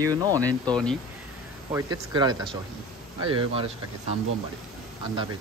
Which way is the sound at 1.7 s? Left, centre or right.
Centre.